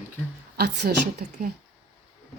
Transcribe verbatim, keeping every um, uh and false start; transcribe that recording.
А це що таке?